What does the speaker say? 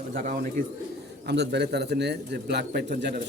যারা অনেকে আমজাদ বাইরে তারা চেনে যে black Python generation.